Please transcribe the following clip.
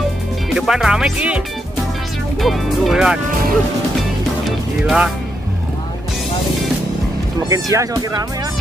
Di depan rame Ki. Tuh lihat. Gila. Semakin siang semakin rame ya.